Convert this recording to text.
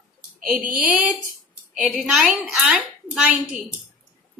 88, 89 and 90.